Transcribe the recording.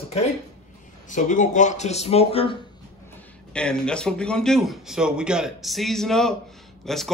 Okay, so we're gonna go out to the smoker, and that's what we're gonna do. So we got it seasoned up. Let's go.